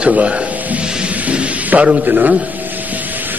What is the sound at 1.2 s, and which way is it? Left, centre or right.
Music, right.